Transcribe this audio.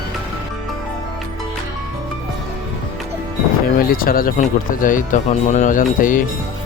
Family ছাড়া যখন ঘুরতে যাই তখন মনের অজান্তেই।